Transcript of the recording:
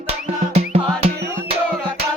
ఆ నిరుద్యోగ.